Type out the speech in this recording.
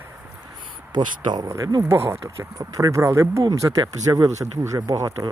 Поставили. Ну, багато це. Прибрали бум, зате з'явилося дуже багато.